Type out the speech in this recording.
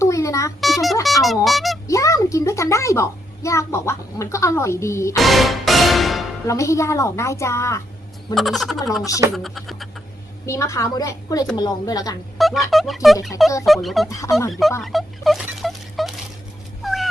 ตุยเลยนะดิฉันก็เลยอ๋อย่ามันกินด้วยกันได้บอกย่าบอกว่ามันก็อร่อยดีอ่ะ เราไม่ให้ย่าหลอกได้จ้า วันนี้ฉันจะมาลองชิม มีมะพร้าวมาด้วย ก็เลยจะมาลองด้วยแล้วกัน ว่ากินกับแครกเกอร์สับปะรดมันจะอร่อยหรือเปล่า